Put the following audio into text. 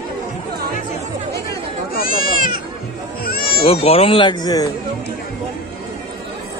ও গরম লাগছে।